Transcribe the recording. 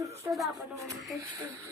Lütfen abone olun.